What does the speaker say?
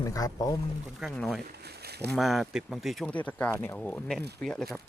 นะครับผมค่อนข้างน้อย ผมมาติดบางทีช่วงเทศกาลเนี่ยโอ้โหแน่นเปี้ยเลยครับ